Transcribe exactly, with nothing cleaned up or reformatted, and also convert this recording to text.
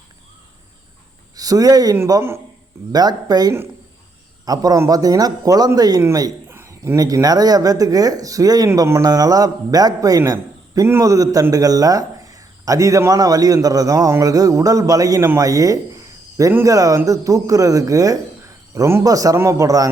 சுய இன்பம், back pain, அப்புறம் பார்த்திங்கன்னா குழந்தையின்மை. இன்றைக்கி நிறைய பேர்த்துக்கு சுய இன்பம் பண்ணதுனால பேக் பெயின், பின்முதுகு தண்டுகளில் அதீதமான வலி வந்துடுறதும், அவங்களுக்கு உடல் பலகீனமாகி பெண்களை வந்து தூக்குறதுக்கு ரொம்ப சிரமப்படுறாங்க.